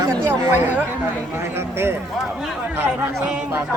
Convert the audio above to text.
เตี๋ยวมวยเยอะ นี่ใหญ่ทำเอง